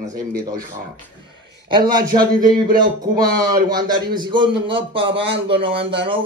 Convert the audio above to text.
Sempre Toscana. E là già ti devi preoccupare, quando arrivi secondo 'ncoppa palla 99.